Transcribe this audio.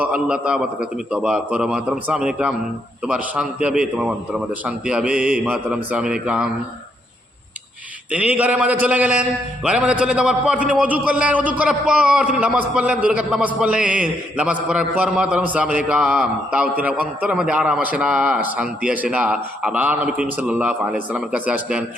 আল্লাহ তাআলার কাছে তুমি তওবা করো। মুহতারাম সামিন ইকরাম, তোমার শান্তি হবে, তোমার অন্তরের মধ্যে শান্তি হবে। মুহতারাম সামিন ইকরাম, তিনি ঘরের মাঝে চলে গেলেন। ঘরের মাঝে চলে যাওয়ার পর তিনি ওযু করলেন। ওযু করার পর তিনি নামাজ পড়লেন, দুই রাকাত নামাজ পড়লেন। নামাজ পড়ার পর মুহতারাম সামিন ইকরাম, তাও তিনি অন্তরের মধ্যে আরাম আসে না, শান্তি আসে না। আমার নবী করিম সাল্লাল্লাহু আলাইহি সাল্লামের কাছে আসলেন।